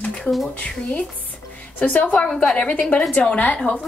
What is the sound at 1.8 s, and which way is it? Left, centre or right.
Speech, left.